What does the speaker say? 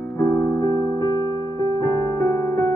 (no speech)